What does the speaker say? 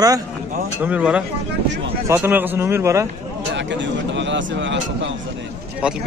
Nomer bor, a? Sotilmay qolsa nomer bor, a? Aka, nomer nima qilasiz, sotamiz. Sotilib.